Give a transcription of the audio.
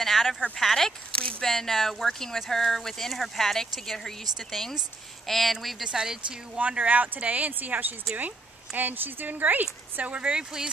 Out of her paddock. We've been working with her within her paddock to get her used to things, and we've decided to wander out today and see how she's doing, and she's doing great. So we're very pleased.